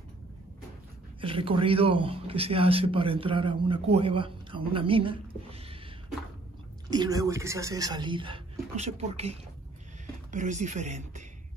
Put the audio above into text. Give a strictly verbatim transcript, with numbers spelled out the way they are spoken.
El recorrido que se hace para entrar a una cueva, a una mina, y luego el que se hace de salida. No sé por qué, pero es diferente.